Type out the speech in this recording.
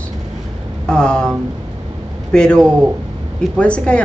Pero, y puede ser que haya